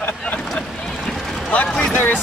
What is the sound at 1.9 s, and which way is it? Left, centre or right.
Speech, left.